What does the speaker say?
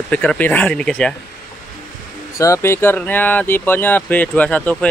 Speaker viral ini guys ya. Speakernya tipenya B21V.